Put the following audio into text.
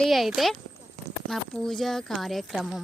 అయితే మా పూజా కార్యక్రమం.